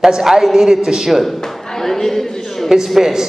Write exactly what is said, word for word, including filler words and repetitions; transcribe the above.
다시 I needed to shoot I needed to shoot his face.